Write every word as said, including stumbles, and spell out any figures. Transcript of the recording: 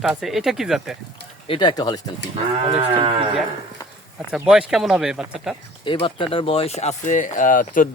আছে, এটা কি জাতের? এটা একটা হলস্টাইন ফ্রিজিয়ান। Holstein Friesian. আচ্ছা, বয়স কেমন হবে এই বাচ্চাটার? এই বাচ্চাটার বয়স আছে চোদ্দ।